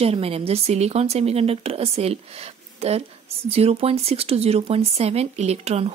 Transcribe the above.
Germanium. जर silicon semiconductor असेल तर 0.6 to 0.7 electron.